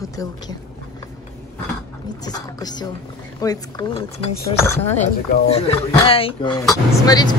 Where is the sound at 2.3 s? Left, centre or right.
Centre.